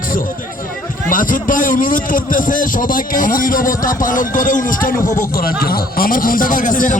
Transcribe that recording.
মাসুদ ভাই অনুরোধ করতেছে সবাইকে নীরবতা পালন করে অনুষ্ঠান উপভোগ করার জন্য। আমার ফোনটা কার কাছে?